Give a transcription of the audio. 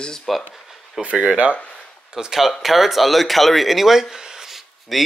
But he'll figure it out. Because carrots are low calorie anyway.